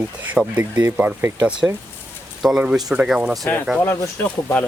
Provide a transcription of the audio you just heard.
সব দিক দিয়ে পারফেক্ট আছে। তলার বৈশিষ্ট্যটা কেমন আছে কাকা? হ্যাঁ, তলার বৈশিষ্ট্য খুব ভালো।